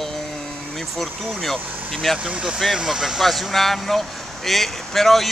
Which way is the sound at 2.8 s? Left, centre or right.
Centre.